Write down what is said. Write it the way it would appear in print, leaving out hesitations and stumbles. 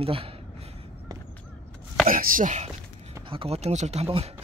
아싸, 아까 왔던 곳을 또 한번.